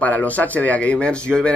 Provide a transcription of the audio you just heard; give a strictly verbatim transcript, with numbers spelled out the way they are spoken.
Para los H D A Gamers y hoy.